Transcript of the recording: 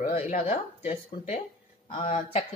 ఇలాగా చేసుకుంటే చక్కగా.